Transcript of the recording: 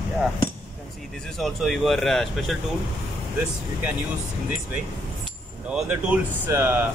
Yeah, you can see this is also your special tool. This you can use in this way. And all the tools.